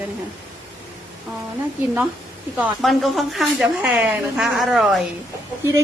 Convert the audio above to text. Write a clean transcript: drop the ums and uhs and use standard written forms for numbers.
นะคะ อ๋อ น่ากินเนาะพี่กรณ์มันก็ค่อนข้างจะแพงนะคะ อร่อยที่ได้